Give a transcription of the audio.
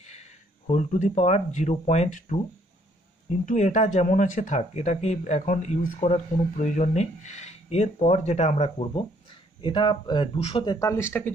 Whole to the power 0.2 into, এটা যেমন আছে থাক, এটাকে এখন ইউজ করার কোনো প্রয়োজন নেই। এরপর যেটা আমরা করব, এটা 243টাকে।